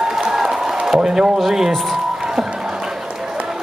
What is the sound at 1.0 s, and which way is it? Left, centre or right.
Speech, right.